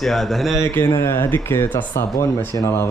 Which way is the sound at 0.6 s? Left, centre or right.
Left.